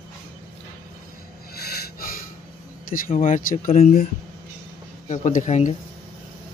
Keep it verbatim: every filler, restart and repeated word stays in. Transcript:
तो इसका wire check करेंगे, आपको दिखाएंगे।